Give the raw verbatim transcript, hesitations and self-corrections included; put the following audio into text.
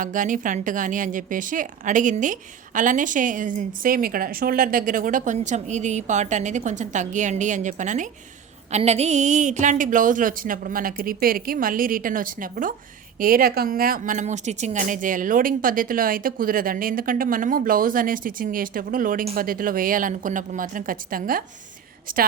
కానీ ఫ్రంట్ కానీ అని చెప్పేసి అడిగింది. అలానే షే సేమ్ ఇక్కడ షోల్డర్ దగ్గర కూడా కొంచెం ఇది ఈ పార్ట్ అనేది కొంచెం తగ్గియండి అని చెప్పనని అన్నది. ఇట్లాంటి బ్లౌజులు వచ్చినప్పుడు మనకి రిపేర్కి మళ్ళీ రిటర్న్ వచ్చినప్పుడు ఏ రకంగా మనము స్టిచ్చింగ్ అనేది చేయాలి? లోడింగ్ పద్ధతిలో అయితే కుదరదండి. ఎందుకంటే మనము బ్లౌజ్ అనేది స్టిచ్చింగ్ చేసేటప్పుడు లోడింగ్ పద్ధతిలో వేయాలనుకున్నప్పుడు మాత్రం ఖచ్చితంగా స్టా.